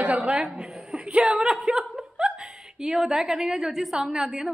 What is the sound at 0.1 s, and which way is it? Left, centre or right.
Chuckle, centre.